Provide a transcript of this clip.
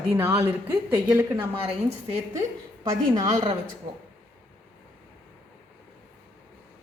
14 இருக்குது. தையலுக்கு நம்ம அரை இன்ச் சேர்த்து 14.5 வச்சுக்குவோம்.